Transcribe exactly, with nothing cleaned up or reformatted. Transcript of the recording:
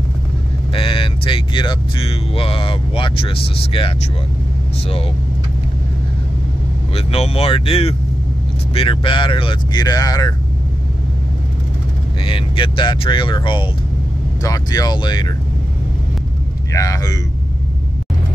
And take it up to uh, Watrous, Saskatchewan. So, with no more ado, it's bitter patter. Let's get at her and get that trailer hauled. Talk to y'all later. Yahoo.